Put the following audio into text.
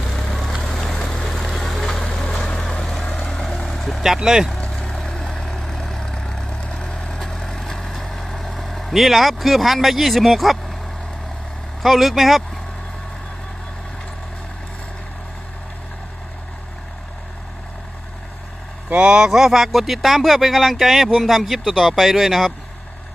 สุดจัดเลย นี่แหละครับคือพันไป26ครับ เข้าลึกไหมครับ ก็ขอฝากกดติดตามเพื่อเป็นกำลังใจให้ผมทำคลิปต่อๆไปด้วยนะครับ